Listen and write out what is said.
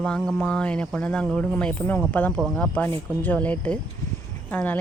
வாங்கம்மா, என்னை கொண்டு வந்து அங்கே விடுங்கம்மா. எப்போவுமே உங்கள் அப்பா தான் போவாங்க. அப்பா நீ கொஞ்சம் லேட்டு, அதனால்.